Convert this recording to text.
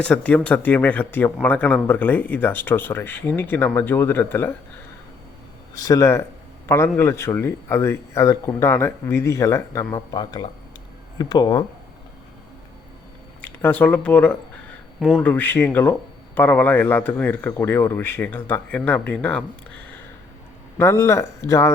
சத்தியம் சத்தியமே சத்தியம். வணக்க நண்பர்களே, இது அஸ்ட்ரோ சுரேஷ். இன்றைக்கி நம்ம ஜோதிடத்தில் சில பலன்களை சொல்லி அதற்குண்டான விதிகளை நம்ம பார்க்கலாம். இப்போது நான் சொல்ல போகிற மூன்று விஷயங்களும் பரவலாக எல்லாத்துக்கும் இருக்கக்கூடிய ஒரு விஷயங்கள் தான். என்ன அப்படின்னா, நல்ல ஜாதக